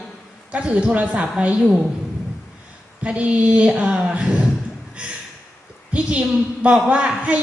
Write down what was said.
ก็ถือโทรศัพท์ไว้อยู่ พอดี พี่คิมบอกว่าให้